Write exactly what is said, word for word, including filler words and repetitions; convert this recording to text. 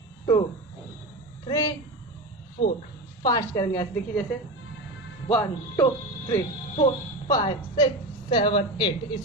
To three four, fast करेंगे ऐसे। देखिए जैसे one two three four five six seven eight. इस।